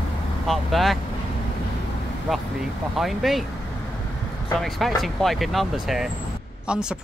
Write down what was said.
Up there, roughly behind me. So I'm expecting quite good numbers here.